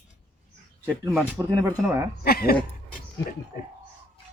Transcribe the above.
చెట్టును మనస్ఫూర్తిగానే పెడుతున్నావా?